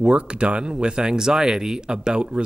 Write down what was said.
Work done with anxiety about